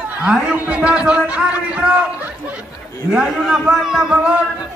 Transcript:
Hay un pitazo del árbitro y hay una falta a favor.